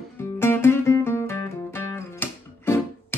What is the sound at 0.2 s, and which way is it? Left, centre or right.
Music, centre.